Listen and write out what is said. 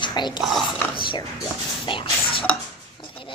Try to get this in here real fast. Okay,